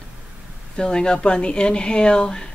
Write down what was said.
Filling up on the inhale.